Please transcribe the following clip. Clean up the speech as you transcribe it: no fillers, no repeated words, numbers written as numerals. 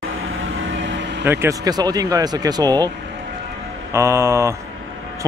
네, 계속해서 어딘가에서 계속.